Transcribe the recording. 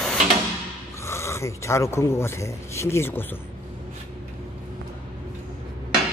자루 근거 같아. 신기해 죽겠어.